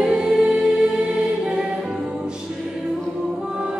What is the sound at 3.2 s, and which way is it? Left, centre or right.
Music, centre.